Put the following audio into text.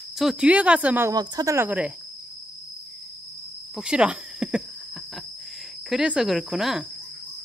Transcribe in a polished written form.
저 뒤에 가서 막 찾달라 그래. 복실아. 그래서 그렇구나.